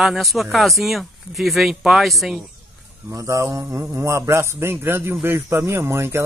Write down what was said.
Né? Sua casinha, viver em paz, sem... Mandar um abraço bem grande e um beijo para minha mãe, que ela